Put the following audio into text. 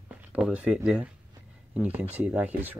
Boba Fett there, and you can see like his